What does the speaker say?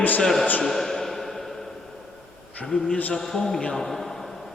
Sercu, żebym nie zapomniał.